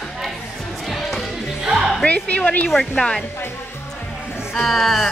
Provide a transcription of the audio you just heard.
Ruthie, what are you working on?